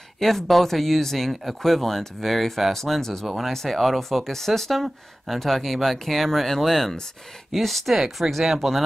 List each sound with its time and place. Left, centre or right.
0.2 s speech: centre
3.3 s speech: centre
3.5 s speech: centre